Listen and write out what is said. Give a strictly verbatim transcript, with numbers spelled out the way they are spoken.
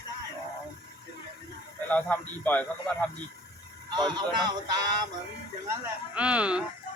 อ๋อ แต่เราทำดีบ่อยเขาก็ว่าทำดี บ่อย เอาหน้าเอาตาเหมือนอย่างนั้นแหละ อืม